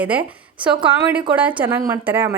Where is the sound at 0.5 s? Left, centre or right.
Centre.